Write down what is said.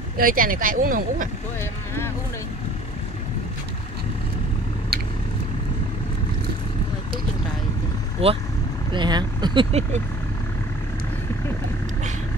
Ơi chai này có ai uống không uống hả? Của em uống đi. Ủa này hả?